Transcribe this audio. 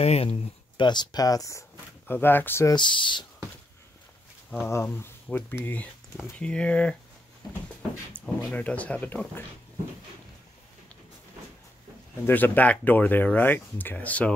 And best path of access would be through here. Homeowner does have a dog. And there's a back door there, right? Okay, so.